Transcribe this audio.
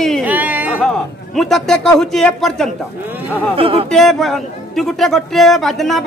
ମୁଁ ତତେ କହୁଛି, ଏ ପର୍ଯ୍ୟନ୍ତ ତୁ ଗୋଟେ ବାଜନା।